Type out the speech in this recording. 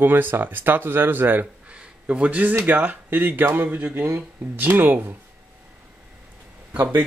Começar. Status 00. Eu vou desligar e ligar o meu videogame de novo. Acabei.